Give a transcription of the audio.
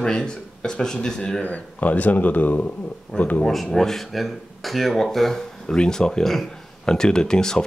Rains, especially this area, right? This one got to wash, Rinse, then clear water. Rinse off, yeah, until the thing soft.